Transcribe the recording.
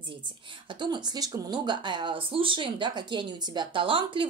Дети. А то мы слишком много слушаем, да, какие они у тебя талантливые.